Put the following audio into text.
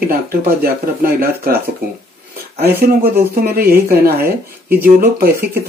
Doctor के पास जाकर अपना इलाज करा सकूं। ऐसे लोगों को दोस्तों मेरा यही कहना है कि जो लोग पैसे के